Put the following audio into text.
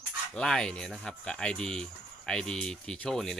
ไล่เนี่ยนะครับกับ ID ที่โชว์นี่